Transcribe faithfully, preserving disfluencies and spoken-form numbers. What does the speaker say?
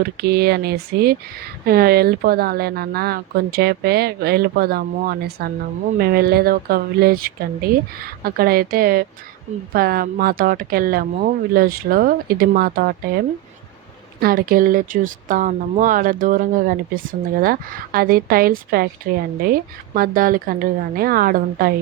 ఊరికి అనేసి వెళ్ళిపోదాంలే నాన్న, కొంచెంసేపే వెళ్ళిపోదాము అనేసి అన్నాము. మేము వెళ్ళేది ఒక విలేజ్కి అండి. అక్కడైతే మా తోటకి వెళ్ళాము విలేజ్లో. ఇది మా తోటే. ఆడికి వెళ్ళి చూస్తూ ఉన్నాము. ఆడ దూరంగా కనిపిస్తుంది కదా, అది టైల్స్ ఫ్యాక్టరీ అండి. మద్దాలి కండ్రిగ ఆడ ఉంటాయి.